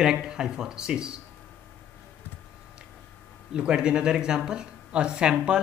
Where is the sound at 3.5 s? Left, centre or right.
Centre.